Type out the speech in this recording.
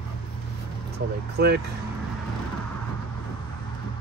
Until they click.